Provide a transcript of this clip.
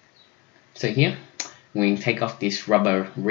So here, we take off this rubber